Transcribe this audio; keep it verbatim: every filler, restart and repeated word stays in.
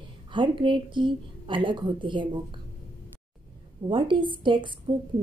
हर grade की अलग होती है book. What is text book?